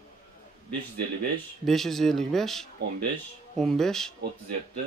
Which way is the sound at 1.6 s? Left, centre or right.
Centre.